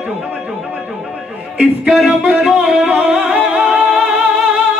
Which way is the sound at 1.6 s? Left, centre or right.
Centre.